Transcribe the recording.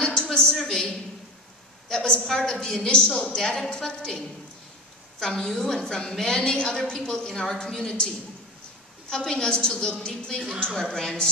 To a survey that was part of the initial data collecting from you and from many other people in our community, helping us to look deeply into our brand.